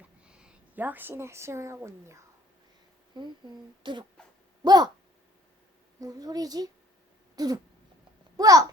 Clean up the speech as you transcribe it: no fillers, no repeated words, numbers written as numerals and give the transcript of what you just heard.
역시나 시원하군요. 두둑. 뭐야? 뭔 소리지? 두둑. 뭐야?